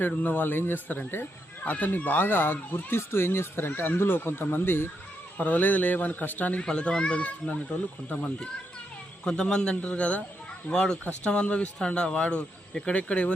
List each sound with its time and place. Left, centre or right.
0.2 s a man's voice: left
5.4 s a man's voice: left
6.6 s speech: centre
9.2 s speech: centre
10.7 s speech: centre